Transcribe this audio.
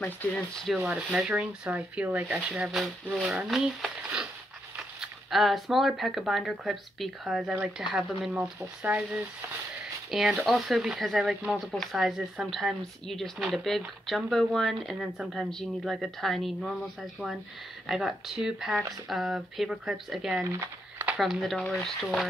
My students to do a lot of measuring, so I feel like I should have a ruler on me. A smaller pack of binder clips because I like to have them in multiple sizes, and also because I like multiple sizes. Sometimes you just need a big jumbo one, and then sometimes you need like a tiny normal sized one. I got 2 packs of paper clips, again from the dollar store.